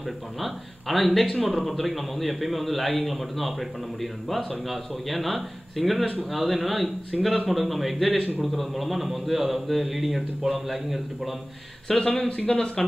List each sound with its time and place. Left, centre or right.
0.4 s speech: centre
12.0 s speech: left